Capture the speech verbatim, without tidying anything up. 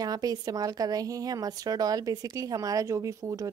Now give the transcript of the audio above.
यहाँ पे इस्तेमाल कर रहे हैं mustard oil. Basically हमारा जो भी फूड होता